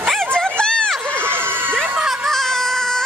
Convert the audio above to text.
Eh, Jepa! Jepa!